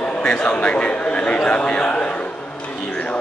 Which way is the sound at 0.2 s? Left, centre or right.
Left.